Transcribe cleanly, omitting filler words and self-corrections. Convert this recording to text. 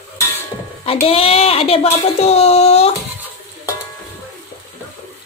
Adik, adik buat apa tu?